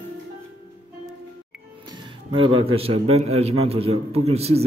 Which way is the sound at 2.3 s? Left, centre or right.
Centre.